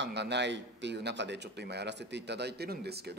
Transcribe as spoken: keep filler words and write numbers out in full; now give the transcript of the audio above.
がないっていう中でちょっと今やらせていただいてるんですけど。